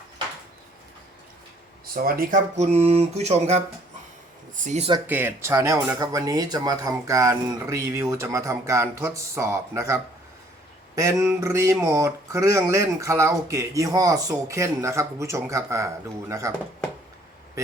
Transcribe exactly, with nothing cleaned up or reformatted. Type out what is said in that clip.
สวัสดีครับคุณผู้ชมครับ ศรีสะเกษ Channel นะครับ วันนี้จะมาทำการรีวิวจะมาทำการทดสอบนะครับ เป็นรีโมทเครื่องเล่นคาราโอเกะยี่ห้อโซเคนนะครับคุณผู้ชมครับอ่าดูนะครับ